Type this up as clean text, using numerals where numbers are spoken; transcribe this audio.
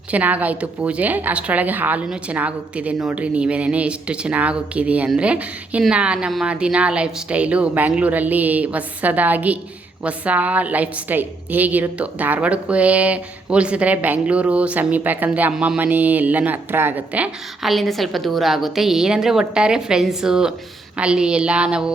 ಚೆನ್ನಾಗಾಯಿತು ಪೂಜೆ. ಅಷ್ಟರೊಳಗೆ ಹಾಲು ಚೆನ್ನಾಗಿ ಉಕ್ತಿದೆ ನೋಡಿರಿ ನೀವೇನೇ, ಎಷ್ಟು ಚೆನ್ನಾಗಿ ಉಕ್ಕಿದೆ ಅಂದರೆ. ಇನ್ನು ನಮ್ಮ ದಿನ ಲೈಫ್ ಸ್ಟೈಲು ಬ್ಯಾಂಗ್ಳೂರಲ್ಲಿ ಹೊಸದಾಗಿ ಹೊಸ ಲೈಫ್ ಸ್ಟೈಲ್ ಹೇಗಿರುತ್ತೋ, ಧಾರವಾಡಕ್ಕೂ ಹೋಲಿಸಿದ್ರೆ ಬ್ಯಾಂಗ್ಳೂರು ಸಮೀಪ. ಯಾಕಂದರೆ ಅಮ್ಮ ಮನೆ ಎಲ್ಲನೂ ಹತ್ರ ಆಗುತ್ತೆ, ಅಲ್ಲಿಂದ ಸ್ವಲ್ಪ ದೂರ ಆಗುತ್ತೆ. ಏನಂದರೆ ಒಟ್ಟಾರೆ ಫ್ರೆಂಡ್ಸು ಅಲ್ಲಿ ಎಲ್ಲ ನಾವು.